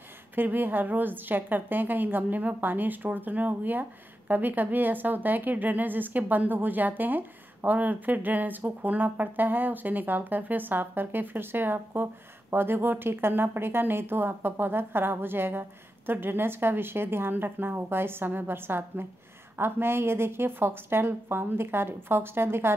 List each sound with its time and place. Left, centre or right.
0.4 s a woman's voice: right